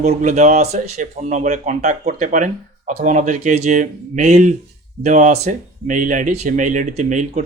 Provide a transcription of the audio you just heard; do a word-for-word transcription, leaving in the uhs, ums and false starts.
নম্বরগুলো দেওয়া আছে, সেই ফোন নম্বরে কন্ট্যাক্ট করতে পারেন, অথবা ওনাদেরকে যে মেইল দেওয়া আছে, মেইল আইডি, সেই মেইল আইডিতে মেইল করতে।